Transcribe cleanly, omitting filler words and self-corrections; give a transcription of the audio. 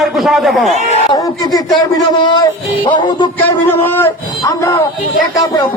ঘোষণা দেব। বহু কৃতিত্বের বিনিময়, বহু দুঃখের বিনিময় আমরা একা।